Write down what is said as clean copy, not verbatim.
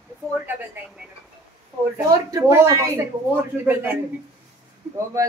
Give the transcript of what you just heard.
499 madam. 4 4999. 4999. Gopal.